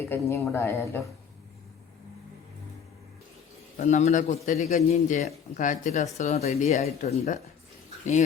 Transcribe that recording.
കഞ്ഞിയും കൂടെ ആയാലോ. അപ്പം നമ്മുടെ കുത്തരി കഞ്ഞിയും കാച്ചിലസ്ത്രവും റെഡി ആയിട്ടുണ്ട്. ഇനി.